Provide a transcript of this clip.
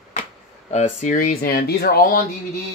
series, and these are all on DVD.